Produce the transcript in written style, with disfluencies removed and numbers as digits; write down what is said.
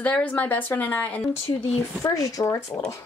There is my best friend and I, and to the first drawer, it's a little